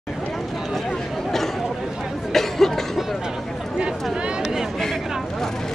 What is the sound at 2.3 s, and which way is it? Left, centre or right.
Cough, centre.